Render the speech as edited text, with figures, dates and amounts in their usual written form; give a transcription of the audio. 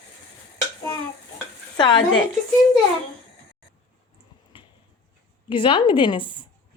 Sade. Ben ikisini de. Güzel mi Deniz?